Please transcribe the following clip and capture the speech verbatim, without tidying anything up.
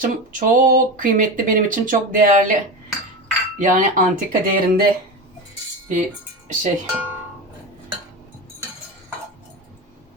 Çok kıymetli benim için, çok değerli. Yani antika değerinde bir şey.